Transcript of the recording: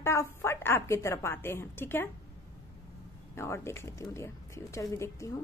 फटाफट आपकी तरफ आते हैं, ठीक है। मैं और देख लेती हूँ डियर, फ्यूचर भी देखती हूँ।